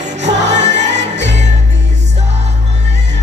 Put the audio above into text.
Håller det vi står.